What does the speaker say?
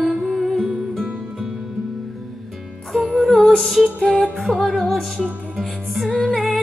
殺して殺して。